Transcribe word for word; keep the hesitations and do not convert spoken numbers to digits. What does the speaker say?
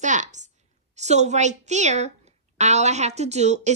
Steps. So right there, all I have to do is